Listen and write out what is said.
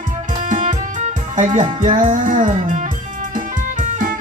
អាយ៉ាយ៉ា។